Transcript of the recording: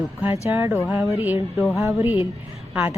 दुःखाच्या डोहावरील.